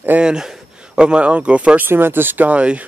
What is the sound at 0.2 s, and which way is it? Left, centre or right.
Speech, centre.